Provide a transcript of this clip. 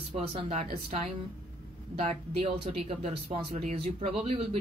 Person that it's time that they also take up the responsibilities. You probably will be